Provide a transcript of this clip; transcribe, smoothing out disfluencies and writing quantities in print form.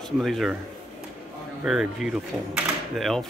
Some of these are very beautiful. The elf